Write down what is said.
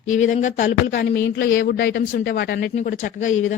ఈ విధంగా తలుపులు కానీ మీ ఇంట్లో ఏ వుడ్ ఐటమ్స్ ఉంటే వాటన్నిటిని కూడా చక్కగా ఈ విధంగా.